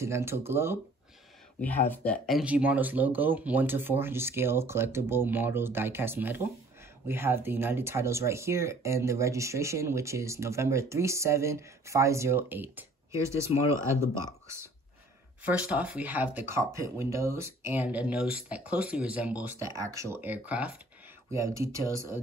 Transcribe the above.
Continental globe. We have the ngModels logo, 1 to 400 scale collectible models diecast metal. We have the United titles right here and the registration, which is November 37508. Here's this model out of the box. First off, we have the cockpit windows and a nose that closely resembles the actual aircraft. We have details of